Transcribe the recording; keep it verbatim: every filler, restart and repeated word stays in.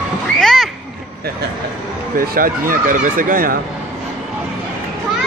É. Fechadinha, quero ver você ganhar.